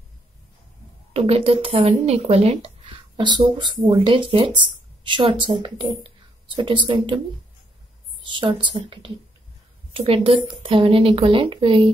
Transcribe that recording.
To get the Thevenin equivalent, our source voltage gets short-circuited. So it is going to be short-circuited. To get the Thevenin equivalent, we